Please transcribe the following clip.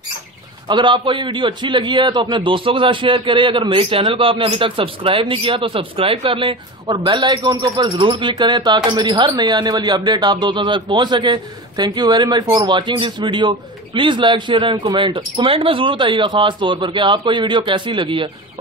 अगर आपको ये वीडियो अच्छी लगी है तो अपने दोस्तों के साथ शेयर करें। अगर मेरे चैनल को आपने अभी तक सब्सक्राइब नहीं किया तो सब्सक्राइब कर लें और बेल आइकॉन के ऊपर जरूर क्लिक करें ताकि मेरी हर नई आने वाली अपडेट आप दोस्तों तक पहुंच सके। Thank you very much for watching this video. Please like, share and comment. Comment में जरूर बताइएगा खास तौर पर कि आपको ये वीडियो कैसी लगी है।